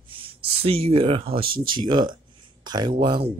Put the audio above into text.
11月2号星期二，台湾。